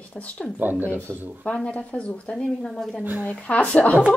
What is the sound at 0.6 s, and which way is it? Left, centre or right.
Speech, right.